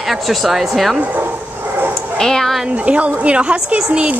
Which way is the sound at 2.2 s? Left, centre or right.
Centre.